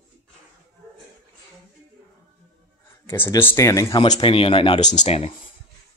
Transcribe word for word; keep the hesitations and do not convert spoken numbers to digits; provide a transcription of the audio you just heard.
Okay, so just standing. How much pain are you in right now just in standing?